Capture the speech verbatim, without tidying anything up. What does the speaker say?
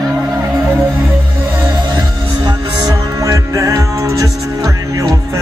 It's like the sun went down just to frame your face.